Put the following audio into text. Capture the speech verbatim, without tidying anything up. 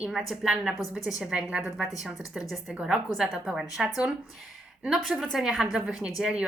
I macie plan na pozbycie się węgla do dwa tysiące czterdziestego roku, za to pełen szacun. No, przywrócenie handlowych niedzieli.